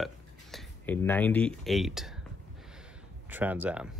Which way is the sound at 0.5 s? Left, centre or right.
Centre.